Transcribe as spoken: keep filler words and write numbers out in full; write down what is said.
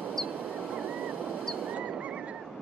(no speech)